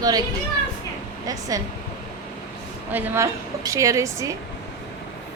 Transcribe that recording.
করে কি দেখছেন? ওই যে মা শুয়ে রয়েছি।